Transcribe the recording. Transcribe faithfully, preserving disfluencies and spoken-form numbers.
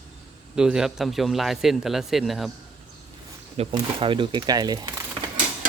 ดูสิครับท่านผู้ชมลายเส้นแต่ละเส้นนะครับ เดี๋ยวผมจะพาไปดูใกล้ๆเลย